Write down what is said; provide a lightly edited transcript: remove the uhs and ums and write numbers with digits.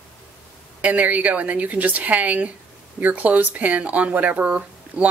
And there you go. And then you can just hang your clothespin on whatever